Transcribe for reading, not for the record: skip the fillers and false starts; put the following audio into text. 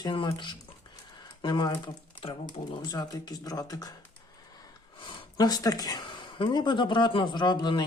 Немає, трошки немає, треба було взяти якийсь дротик. Ось такий. Ніби добротно зроблений.